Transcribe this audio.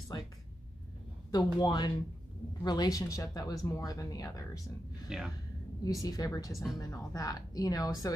Like the one relationship that was more than the others, and you see favoritism and all that, you know. So.